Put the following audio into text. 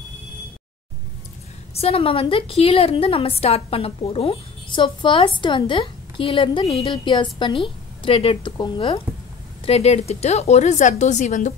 So நம்ம வந்து கீழேருந்து நம்ம ஸ்டார்ட் பண்ண போகிறோம். ஸோ ஃபர்ஸ்ட் வந்து கீழேருந்து நீடில் பியர்ஸ் பண்ணி த்ரெட் எடுத்துக்கோங்க. த்ரெட் எடுத்துட்டு ஒரு ஜர்தோசி வந்து